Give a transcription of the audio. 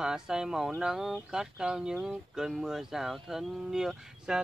Hạ say màu nắng, khát khao những cơn mưa rào thân yêu. Xa.